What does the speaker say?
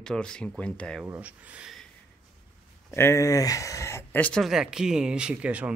50 euros. Estos de aquí sí que son